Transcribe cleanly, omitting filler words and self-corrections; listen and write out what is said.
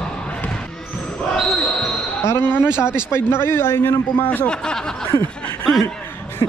Parang ano, satisfied na kayo, ayaw nyo nang pumasok.